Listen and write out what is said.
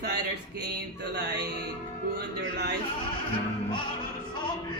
Outsiders came to like ruin their lives.